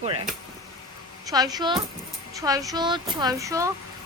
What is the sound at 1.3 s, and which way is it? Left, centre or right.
Speech, centre.